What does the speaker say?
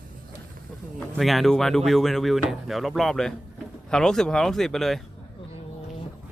เป็นไงดูมาดูวิวเป็นวิวเนี่ยเดี๋ยวรอบๆเลย360 360ไปเลย โอ้โห